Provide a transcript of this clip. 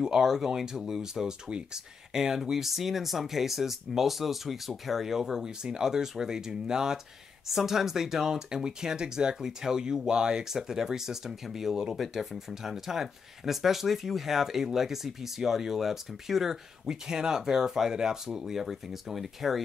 You are going to lose those tweaks. And we've seen in some cases, most of those tweaks will carry over. We've seen others where they do not. Sometimes they don't, and we can't exactly tell you why, except that every system can be a little bit different from time to time. And especially if you have a legacy PC Audiolabs computer, we cannot verify that absolutely everything is going to carry.